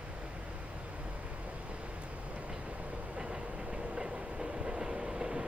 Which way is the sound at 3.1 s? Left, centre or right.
Right.